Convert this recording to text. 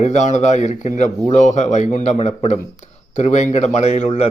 அரிதானதாய் இருக்கின்ற பூலோக வைகுண்டம் எனப்படும் திருவேங்கட மலையிலுள்ள